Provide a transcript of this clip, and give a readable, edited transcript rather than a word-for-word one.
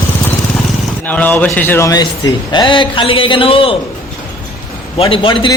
আমরা অবশেষে রুমে এসেছি। এ খালি গায়ে কেন? Body body.